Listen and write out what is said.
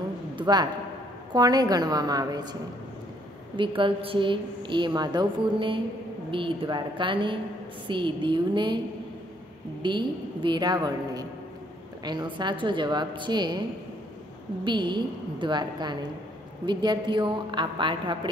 દ્વાર કોને ગણવામાં આવે છે? વિકલ્પ છે એ માધવપુરને, બી દ્વારકાને, સી દીવને, ડી વેરાવળને. એનો સાચો જવાબ છે બી દ્વારકાને. વિદ્યાર્થીઓ, આ પાઠ આપણે